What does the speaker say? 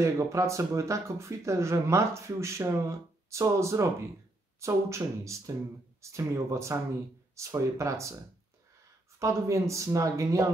Jego prace były tak obfite, że martwił się, co zrobi, co uczyni z tymi owocami swojej pracy. Wpadł więc na genialny